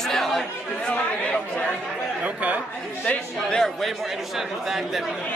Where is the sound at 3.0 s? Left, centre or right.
Centre.